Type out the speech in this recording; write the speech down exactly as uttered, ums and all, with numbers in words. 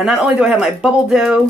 Not only do I have my bubble dough